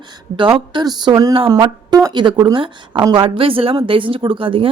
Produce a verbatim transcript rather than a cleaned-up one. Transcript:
Doctor சொன்னால் மட்டும் இதை கொடுங்க. அவங்க அட்வைஸ் இல்லாமல் தயவு செஞ்சு கொடுக்காதீங்க.